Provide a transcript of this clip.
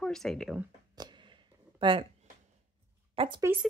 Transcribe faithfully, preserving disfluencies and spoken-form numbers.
Course I do. But that's basically